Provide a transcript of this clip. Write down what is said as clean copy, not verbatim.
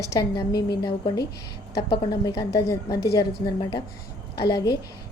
కష్టాన్ని నమ్మి మీరు నవ్వుకోండి, తప్పకుండా మీకు అంతా మంచి జరుగుతుందనమాట. అలాగే.